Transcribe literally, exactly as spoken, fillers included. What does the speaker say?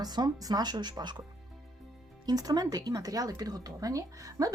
Разом з нашою шпажкою. Інструменти і матеріали підготовані. Ми